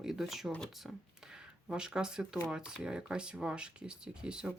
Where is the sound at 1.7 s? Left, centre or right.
Centre.